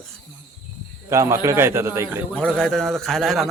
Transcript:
का माकडं काय येतात आता इकडे? माकडं काय तर आता खायला आहे.